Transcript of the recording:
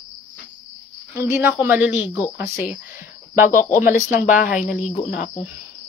Hindi na ako maliligo kasi bago ako umalis ng bahay, naligo na ako.